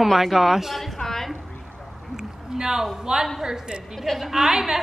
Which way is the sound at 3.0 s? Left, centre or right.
Centre.